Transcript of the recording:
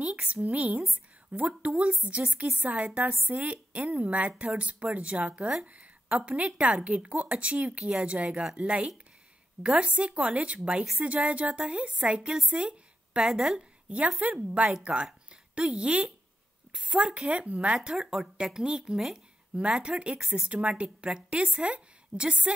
Techniques means वो tools जिसकी सहायता से इन मेथड्स पर जाकर अपने टारगेट को अचीव किया जाएगा। लाइक घर से कॉलेज बाइक से जाया जाता है, साइकिल से, पैदल या फिर बाय कार। तो ये फर्क है मेथड और टेक्निक में। मेथड एक सिस्टमैटिक प्रैक्टिस है जिससे